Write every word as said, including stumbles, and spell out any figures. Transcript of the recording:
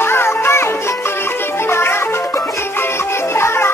All right.